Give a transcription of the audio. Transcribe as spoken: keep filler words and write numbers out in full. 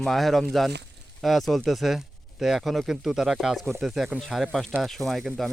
মাহে রমজান আহ, চলতেছে, তো এখনও কিন্তু তারা কাজ করতেছে। এখন সাড়ে পাঁচটার সময় কিন্তু আমি।